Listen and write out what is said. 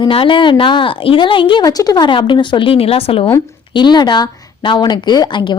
அதனால நான் இதெல்லாம் இங்கேயே வச்சுட்டு வரேன் அப்படின்னு சொல்லி நிலா சொல்லுவோம். இல்லடா, நான் உனக்கு அங்கே